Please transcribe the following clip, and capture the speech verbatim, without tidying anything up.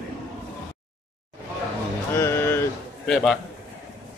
Hey, be back.